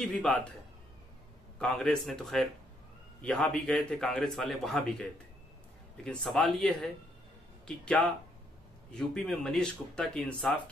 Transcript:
भी बात है, कांग्रेस ने तो खैर यहां भी गए थे, कांग्रेस वाले वहां भी गए थे, लेकिन सवाल यह है कि क्या यूपी में मनीष गुप्ता की इंसाफ।